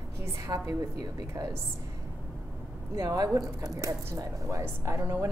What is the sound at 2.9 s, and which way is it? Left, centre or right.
A woman's voice, right.